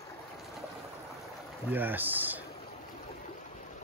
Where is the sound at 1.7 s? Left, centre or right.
Centre.